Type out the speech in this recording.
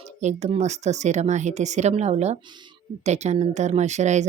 एकदम मस्त सिरम आहे, ते सिरम लावलं. त्याच्यानंतर मॉइश्चरायझर.